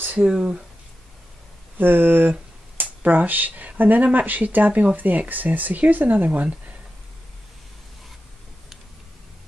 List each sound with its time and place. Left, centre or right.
0.2 s speech: right
1.8 s speech: right
2.8 s speech: right